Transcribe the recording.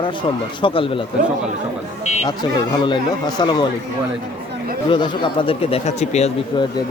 আর সোমবার সকালবেলা তো? সকালে সকালে। আচ্ছা ভাই, ভালো লাগলো। আসসালামু আলাইকুম। ওয়ালাইকুম আসসালাম। প্রিয় দর্শক, আপনাদেরকে দেখাচ্ছি পেঁয়াজ বিক্রয়ের যে।